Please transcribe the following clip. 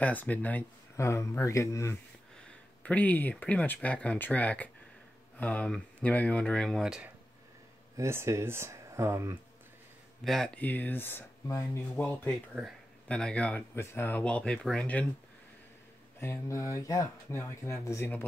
Past midnight. We're getting pretty much back on track. You might be wondering what this is. That is my new wallpaper that I got with Wallpaper Engine. And yeah, now I can have the Xenoblade.